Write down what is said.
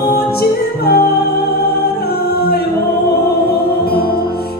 묻지 말아요.